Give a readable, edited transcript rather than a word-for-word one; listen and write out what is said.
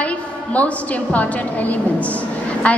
Five most important elements.